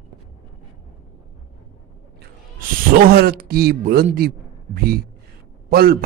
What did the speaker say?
शोहरत की बुलंदी भी पल।